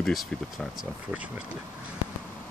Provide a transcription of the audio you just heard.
This with the plants, unfortunately.